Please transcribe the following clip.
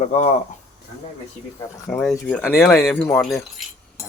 แล้วก็ ครั้งแรกในชีวิตครับ ครั้งแรกในชีวิต อันนี้อะไรเนี่ยพี่มอสเนี่ย